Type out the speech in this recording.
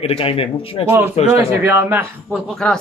The game then? Well, to be honest with you, Matt, what can I